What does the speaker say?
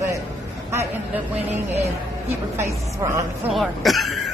But I ended up winning, and people's faces were on the floor.